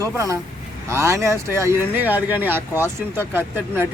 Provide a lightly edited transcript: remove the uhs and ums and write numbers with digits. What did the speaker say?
Super అన్న. ఆయన ఇవన్నీ కాదు కానీ ఆ కాస్ట్యూమ్తో కత్తి.